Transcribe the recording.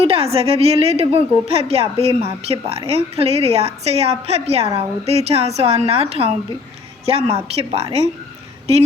တစကားပြေလေးတစ်ပုဒ်ကိုဖတ်ပြပေးမှာဖြစ်ပါတယ်။ကလေးတွေကဆရာဖတ်ပြတာကိုသေချာစွာနားထောင်ရမှာဖြစ်ပါတယ်။ဒီ